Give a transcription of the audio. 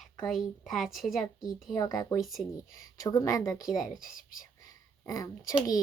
거의 다 제작이 되어가고 있으니 조금만 더 기다려 주십시오. 초기.